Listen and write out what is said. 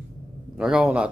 D'accord, on a.